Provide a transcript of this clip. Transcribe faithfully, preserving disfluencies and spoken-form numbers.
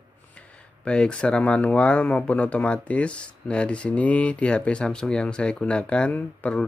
baik secara manual maupun otomatis. Nah, di sini di H P Samsung yang saya gunakan perlu